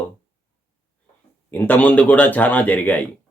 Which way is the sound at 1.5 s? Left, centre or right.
Left.